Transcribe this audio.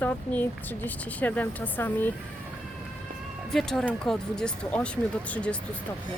Stopni, 37 czasami, wieczorem koło 28 do 30 stopni.